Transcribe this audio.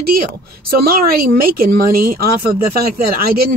Deal. So I'm already making money off of the fact that I didn't